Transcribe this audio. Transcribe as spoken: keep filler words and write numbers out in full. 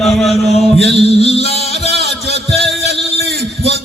ಎಲ್ಲರ ಜೊತೆಯಲ್ಲಿ.